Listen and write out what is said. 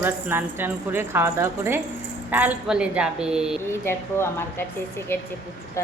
এবার স্নান টান করে খাওয়া দাওয়া করে তারপরে যাবে। এই দেখো আমার কাছে এসে গেছে পুচুটা।